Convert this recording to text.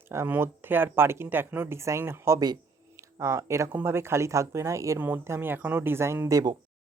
মধ্যে আর পাড়ে কিন্তু এখনও ডিজাইন হবে, এরকমভাবে খালি থাকবে না, এর মধ্যে আমি এখনও ডিজাইন দেবো।